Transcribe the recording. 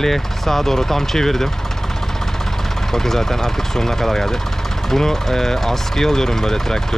Sağa doğru tam çevirdim. Bakın zaten artık sonuna kadar geldi. Bunu askıya alıyorum böyle traktörü.